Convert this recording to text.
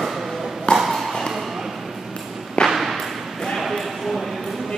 Backhand, forehand.